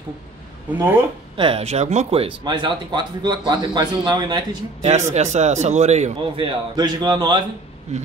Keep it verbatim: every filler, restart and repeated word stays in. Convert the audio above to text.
Tipo, o Noah. É, já é alguma coisa. Mas ela tem quatro vírgula quatro, é quase o Now United inteiro. Essa, essa, essa loura aí, ó. Vamos ver ela. dois vírgula nove. Uhum.